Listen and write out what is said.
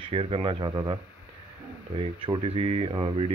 Share करना चाहता था, तो एक छोटी सी वीडियो।